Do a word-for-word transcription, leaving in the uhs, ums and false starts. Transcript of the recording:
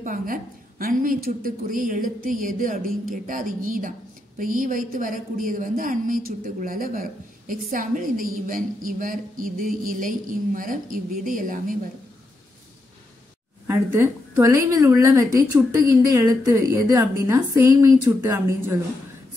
கேட்பாங்க, அண்மை சுட்டுக்குரிய எழுத்து எது அப்படின்னு கேட்டால் அது ஈ தான். இப்போ ஈ வைத்து வரக்கூடியது வந்து அண்மை சுட்டுக்குள்ளால வரும். எக்ஸாம்பிள் இந்த இவன், இவர், இது, இலை, இம்மரம், இவ்வீடு எல்லாமே வரும். அடுத்து தொலைவில் உள்ளவற்றை சுட்டுகின்ற எழுத்து எது அப்படின்னா சேய்மை சுட்டு அப்படின்னு சொல்லுவோம்.